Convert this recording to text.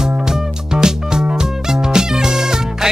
(no speech)